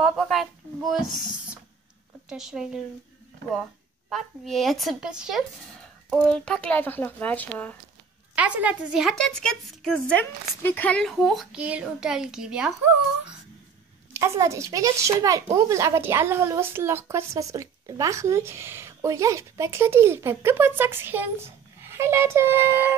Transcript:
Vorbereiten muss. Und deswegen, boah, warten wir jetzt ein bisschen und packen einfach noch weiter. Also Leute, sie hat jetzt gesimst. Wir können hochgehen und dann gehen wir hoch. Also Leute, ich bin jetzt schon mal oben, aber die anderen mussten noch kurz was machen. Und ja, ich bin bei Claudine, beim Geburtstagskind. Hi Leute!